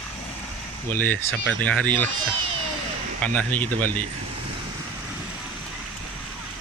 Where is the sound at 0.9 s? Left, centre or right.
Centre.